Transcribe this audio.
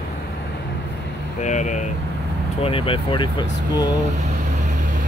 They had a 20 by 40 foot school.